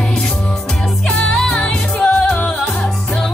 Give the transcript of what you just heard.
The sky is yours. So.